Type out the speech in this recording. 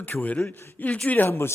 교회를 일주일에 한 번씩.